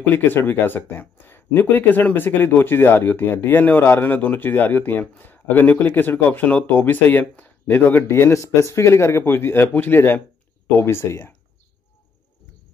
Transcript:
Nucleic acid भी कह सकते हैं। न्यूक्लिक एसिड में बेसिकली दो चीज़ें आ रही होती हैं, डीएनए और आरएनए दोनों चीज़ें आ रही होती हैं। अगर न्यूक्लिक एसिड का ऑप्शन हो तो भी सही है, नहीं तो अगर डीएनए स्पेसिफिकली करके पूछ लिया जाए तो भी सही है।